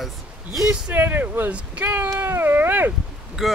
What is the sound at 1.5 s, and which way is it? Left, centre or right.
Speech, right.